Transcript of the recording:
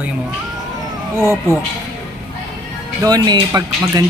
Mo. Uupo. Doon may maganda.